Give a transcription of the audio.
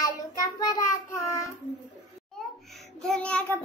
आलू का पराठा, धनिया का।